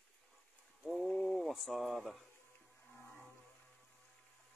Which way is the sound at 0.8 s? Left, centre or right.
Centre.